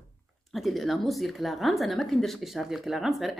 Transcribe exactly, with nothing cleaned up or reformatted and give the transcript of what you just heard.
هذه la mousse ديال كلاغانس، أنا ما كنديرش اشهار ديال كلاغانس، غير.